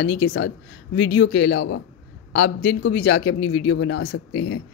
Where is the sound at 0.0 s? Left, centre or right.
Left.